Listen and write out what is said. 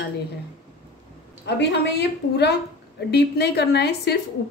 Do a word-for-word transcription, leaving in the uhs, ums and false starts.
ली है। अभी हमें ये पूरा डीप नहीं करना है, सिर्फ।